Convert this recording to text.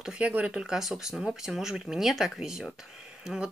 Я говорю только о собственном опыте, может быть, мне так везет. Вот.